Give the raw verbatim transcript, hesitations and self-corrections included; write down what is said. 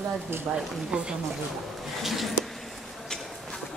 By in Gautama Buddha.